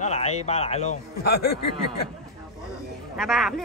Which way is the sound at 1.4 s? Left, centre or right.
Left.